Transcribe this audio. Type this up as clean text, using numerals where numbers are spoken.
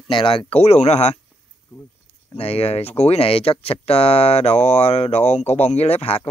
Này là cuối luôn đó hả? Này cuối này chắc xịt đồ ôn cổ bông với lép hạt.